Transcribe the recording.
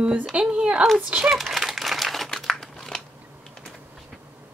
Who's in here? Oh, it's Chip!